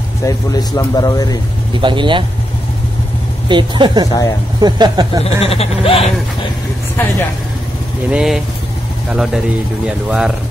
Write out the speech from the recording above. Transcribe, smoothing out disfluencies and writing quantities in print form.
Saiful Islam Baraweri. Dipanggilnya? Pit. Sayang. Sayang. Ini kalau dari dunia luar.